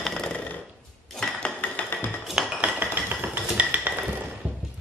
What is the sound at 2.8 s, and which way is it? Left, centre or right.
Clink, right.